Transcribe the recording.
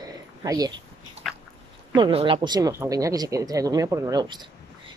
Ayer. Bueno, no la pusimos, aunque Iñaki se durmió porque no le gusta.